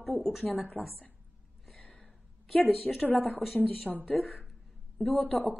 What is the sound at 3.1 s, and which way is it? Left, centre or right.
A woman's voice, left.